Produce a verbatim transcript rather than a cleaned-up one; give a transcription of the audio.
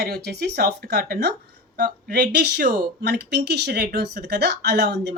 వచ్చేసి soft cotton, reddish, మనకి pinkish red వస్తుంది కదా, అలా ఉంది.